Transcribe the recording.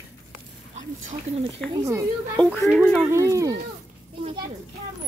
Why are you talking on the camera? Okay. Give me your hand. You got the camera.